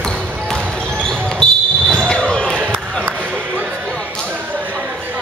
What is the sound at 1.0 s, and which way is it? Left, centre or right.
Basketball bounce, centre.